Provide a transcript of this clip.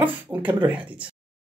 ونكملوا الحديث.